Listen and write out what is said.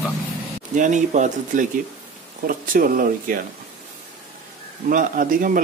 ഞാൻ ഈ പാത്രത്തിലേക്ക് കുറച്ച് വെള്ളം ഒഴിക്കുകയാണ്. നമ്മൾ അധികം